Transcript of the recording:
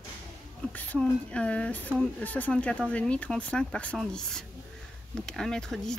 Donc 74,5, 35 par 110. Donc 1,10 m.